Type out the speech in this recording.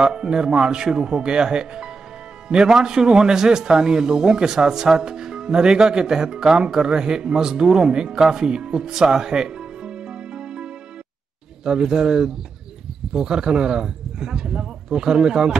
निर्माण शुरू हो गया है। निर्माण शुरू होने से स्थानीय लोगों के साथ साथ नरेगा के तहत काम कर रहे मजदूरों में काफी उत्साह है। तब इधर पोखर खना रहा है, पोखर में काम।